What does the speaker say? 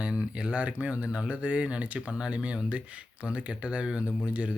எல்லாருக்குமே வந்து நல்லதே நினச்சி பண்ணாலுமே வந்து இப்போ வந்து கெட்டதாகவே வந்து முடிஞ்சிருது.